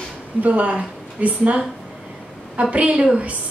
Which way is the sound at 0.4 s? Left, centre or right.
Right.